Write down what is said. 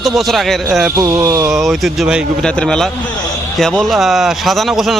বছর আগের ঐতিহ্যবাহী গোপীনাথের মেলা কেবল সাজানো গোছানো।